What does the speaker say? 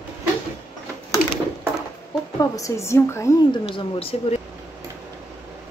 Opa, vocês iam caindo, meus amores. Segurei.